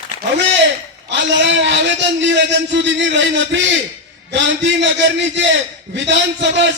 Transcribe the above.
હવે આ લડાઈ આવેદન નિવેદન સુધીની રહી નથી. ગાંધીનગરની જે વિધાનસભા.